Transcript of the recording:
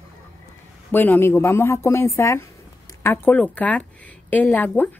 Bueno amigos, vamos a comenzar a colocar el agua.